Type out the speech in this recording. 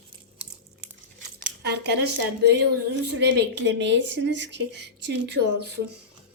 Arkadaşlar, böyle uzun süre beklemeyesiniz ki çünkü olsun.